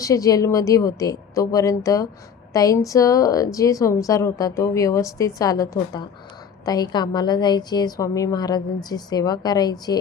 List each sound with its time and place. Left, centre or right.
0.0 s a woman's voice: centre